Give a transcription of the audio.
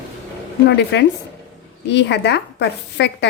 ನೋಡಿ ಫ್ರೆಂಡ್ಸ್, ಈ ಹದ ಪರ್ಫೆಕ್ಟ್.